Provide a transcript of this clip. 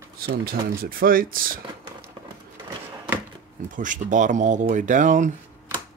Sometimes it fights. And push the bottom all the way down.